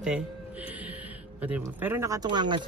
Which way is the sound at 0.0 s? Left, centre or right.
Centre.